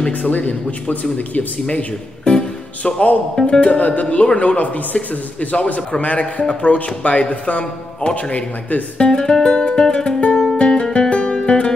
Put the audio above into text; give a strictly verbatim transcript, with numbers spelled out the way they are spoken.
Mixolydian, which puts you in the key of C major. So all the, uh, the lower note of these sixes is always a chromatic approach by the thumb alternating like this.